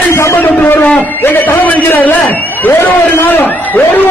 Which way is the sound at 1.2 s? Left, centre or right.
Left.